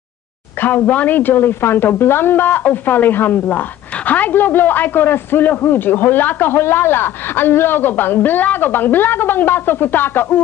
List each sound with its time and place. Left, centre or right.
0.6 s a woman's voice: left